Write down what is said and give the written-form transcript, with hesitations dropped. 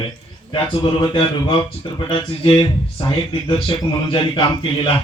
त्याचबरोबर त्या रुबाब चित्रपटाचे जे सहाय्यक दिग्दर्शक म्हणून ज्यांनी काम केलेलं आहे.